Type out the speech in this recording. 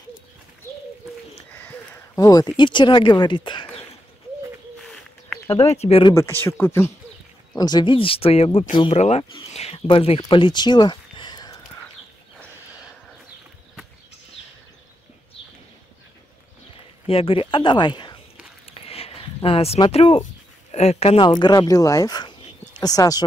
Вот, и вчера говорит, а давай тебе рыбок еще купим. Он же видит, что я гуппи убрала, больных полечила. Я говорю, а давай. Смотрю канал Грабли Лайф. Сашу.